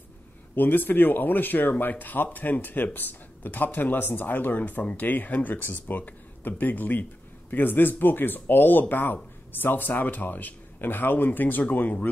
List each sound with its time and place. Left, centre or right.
0.6 s speech: left